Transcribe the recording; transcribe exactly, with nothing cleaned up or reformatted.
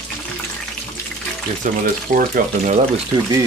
Get some of this pork up in there. That was two beef.